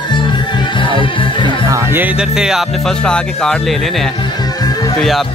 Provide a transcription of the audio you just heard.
हाँ, ये इधर से आपने फर्स्ट आके कार्ड ले लेने हैं, तो ये आप।